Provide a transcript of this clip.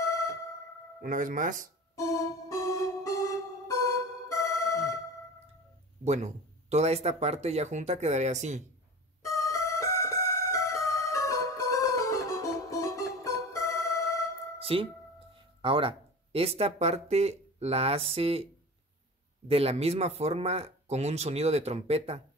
Una vez más. Bueno, toda esta parte ya junta quedaría así. ¿Sí? Ahora, esta parte la hace de la misma forma con un sonido de trompeta.